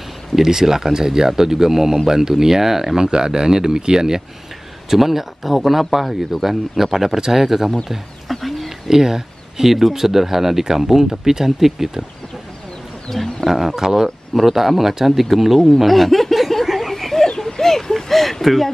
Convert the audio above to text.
Jadi silakan saja, atau juga mau membantu Nia, emang keadaannya demikian ya. Cuman nggak tahu kenapa gitu kan, nggak pada percaya ke kamu teh. Apanya? Iya, hidup sederhana di kampung tapi cantik gitu. Kalau menurut Aa mah nggak cantik, gemlung malah. Tuh.